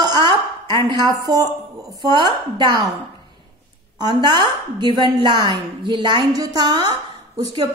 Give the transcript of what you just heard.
Up and her fur down on the given line. ये line जो था उसके।